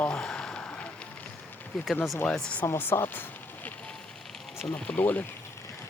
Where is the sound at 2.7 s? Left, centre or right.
Left.